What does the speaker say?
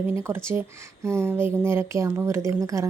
പിന്നെ കുറച്ച് വൈകുന്നേരമൊക്കെ ആകുമ്പോൾ വെറുതെ ഒന്ന് കറങ്ങാൻ.